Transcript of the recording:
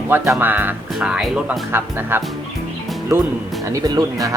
ก็จะมาขายรถบังคับนะครับ รุ่นอันนี้เป็นรุ่นนะครั